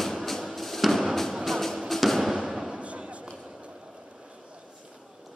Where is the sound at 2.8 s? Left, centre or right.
Right.